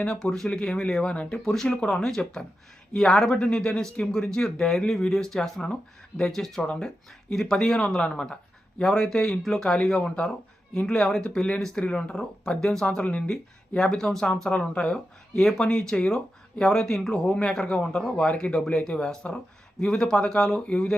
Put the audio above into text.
పురుషులకి ఏమీ లేవా అని అంటే పురుషులు కూడా ఉన్నాయి చెప్తాను. ఈ ఆడబిడ్డ నిధి అనే స్కీమ్ గురించి డైలీ వీడియోస్ చేస్తున్నాను, దయచేసి చూడండి. ఇది 1500 అనమాట. ఎవరైతే ఇంట్లో ఖాళీగా ఉంటారో, ఇంట్లో ఎవరైతే పెళ్ళైన స్త్రీలు ఉంటారో, 18 సంవత్సరాల నుండి 59 సంవత్సరాలు ఉంటాయో, ఏ పని చేయరో, ఎవరైతే ఇంట్లో హోమ్ మేకర్గా ఉంటారో వారికి డబ్బులు అయితే వేస్తారో. వివిధ పథకాలు వివిధ.